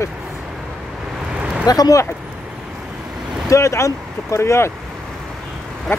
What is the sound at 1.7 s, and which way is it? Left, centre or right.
Speech, left.